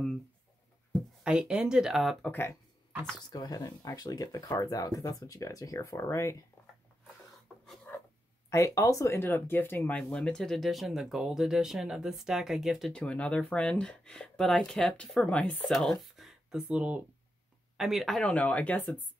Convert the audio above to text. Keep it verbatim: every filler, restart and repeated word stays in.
I ended up, okay, let's just go ahead and actually get the cards out because that's what you guys are here for, right? I also ended up gifting my limited edition, the gold edition of this deck. I gifted to another friend, but I kept for myself this little, I mean, I don't know. I guess it's,